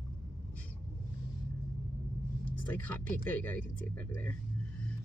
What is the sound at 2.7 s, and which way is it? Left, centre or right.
Speech, centre.